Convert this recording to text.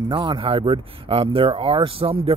Non-hybrid. There are some